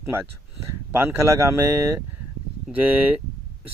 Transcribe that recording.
માં જ પાનખલા ગામે જે.